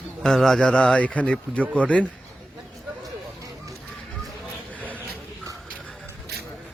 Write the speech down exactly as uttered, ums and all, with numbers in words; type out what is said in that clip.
রাজারা এখানে পুজো করেন।